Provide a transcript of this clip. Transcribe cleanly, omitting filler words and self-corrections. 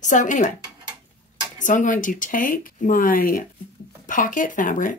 So anyway, so I'm going to take my pocket fabric.